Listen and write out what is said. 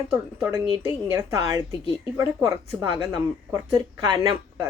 തുടങ്ങിയിട്ട് ഇങ്ങനെ താഴ്ത്തിക്ക് ഇവിടെ കുറച്ച് ഭാഗം കുറച്ചൊരു കനം.